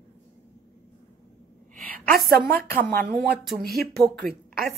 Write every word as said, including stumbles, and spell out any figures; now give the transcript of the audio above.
Asɛ moaka mo ano atom, hypocrite.